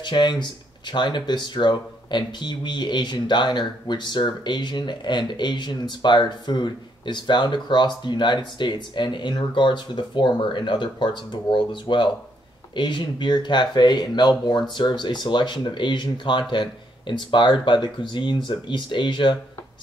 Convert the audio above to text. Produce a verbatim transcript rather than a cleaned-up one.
Chang's China Bistro and Pee Wee Asian Diner, which serve Asian and Asian-inspired food, is found across the United States and, in regards for the former, in other parts of the world as well. Asian Beer Cafe in Melbourne serves a selection of Asian content inspired by the cuisines of East Asia.